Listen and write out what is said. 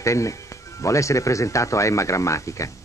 Vuole essere presentato a Emma Grammatica.